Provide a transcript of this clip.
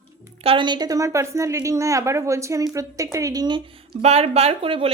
কারণ এটা তোমার পার্সোনাল রিডিং নয়। আবারও বলছি, আমি প্রত্যেকটা রিডিংয়ে বারবার করে বলে।